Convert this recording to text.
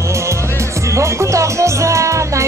В готовност за